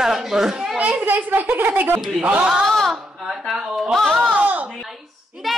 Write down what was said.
Character. Guys, guys, may category. Oo! Tao. Oo! Nice. Hindi!